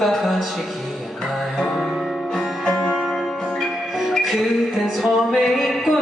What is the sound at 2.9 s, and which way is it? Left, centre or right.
Music, centre.